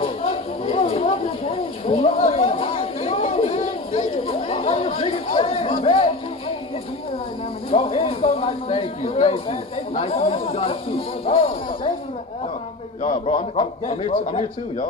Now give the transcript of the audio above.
Bro, it is so nice. Thank you, thank you. Nice to meet you guys too. Bro, thank you. Yo, bro, I'm here too, yo.